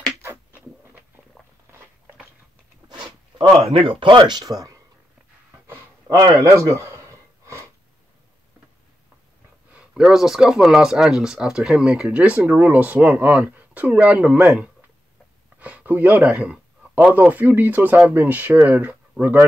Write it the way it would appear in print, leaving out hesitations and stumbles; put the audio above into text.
Oh, nigga parched, fam. Alright, let's go. There was a scuffle in Los Angeles after hitmaker Jason Derulo swung on two random men who yelled at him. Although few details have been shared regarding